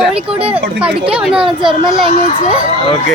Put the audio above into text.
കോഴിക്കോട് പഠിക്കാൻ വന്നതാണ് German language. Okay.